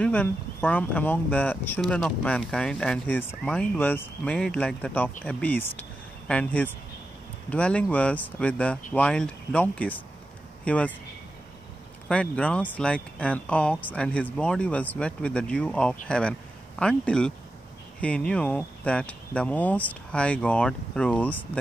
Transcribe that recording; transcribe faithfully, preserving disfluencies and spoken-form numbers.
Driven from among the children of mankind, and his mind was made like that of a beast, and his dwelling was with the wild donkeys. He was fed grass like an ox, and his body was wet with the dew of heaven, until he knew that the Most High God rules the